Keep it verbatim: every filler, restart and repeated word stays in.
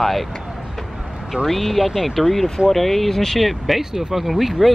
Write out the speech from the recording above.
Like three, I think three to four days and shit. Basically a fucking week, really.